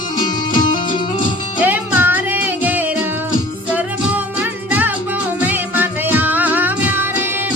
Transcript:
એ મારે ઘેર સર્વો મંડપ મહેમાન આવ્યા રે.